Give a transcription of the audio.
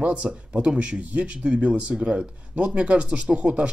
Потом еще e4 белые сыграют. Но вот мне кажется, что ход h.